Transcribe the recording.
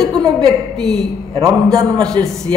কোনো ব্যক্তি রমজান মাসের।